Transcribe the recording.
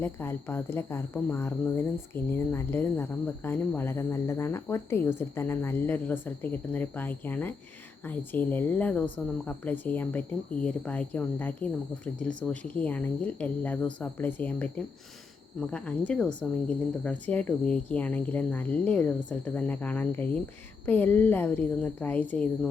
കാൽപാദത്തിലെ കറുപ്പ് മാറുന്നതിനും സ്കിന്നിന് നല്ലൊരു നിറം വെക്കാനും വളരെ നല്ലതാണ്. ഒറ്റ യൂസിൽ തന്നെ നല്ലൊരു റിസൾട്ട് കിട്ടുന്നൊരു പായ്ക്കാണ്. ആഴ്ചയിൽ എല്ലാ ദിവസവും നമുക്ക് അപ്ലൈ ചെയ്യാൻ പറ്റും. ഈ ഒരു പായ്ക്ക് ഉണ്ടാക്കി നമുക്ക് ഫ്രിഡ്ജിൽ സൂക്ഷിക്കുകയാണെങ്കിൽ എല്ലാ ദിവസവും അപ്ലൈ ചെയ്യാൻ പറ്റും. നമുക്ക് 5 ദിവസമെങ്കിലും തുടർച്ചയായിട്ട് ഉപയോഗിക്കുകയാണെങ്കിൽ നല്ലൊരു റിസൾട്ട് തന്നെ കാണാൻ കഴിയും. അപ്പോൾ എല്ലാവരും ഇതൊന്ന് ട്രൈ ചെയ്ത്.